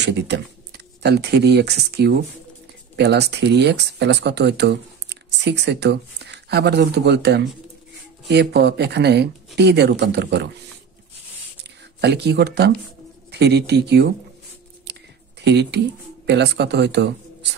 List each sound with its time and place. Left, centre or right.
0.0 s speech: right
12.0 s speech: right
15.4 s speech: right